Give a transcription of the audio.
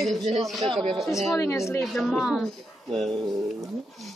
She's falling asleep, the mom.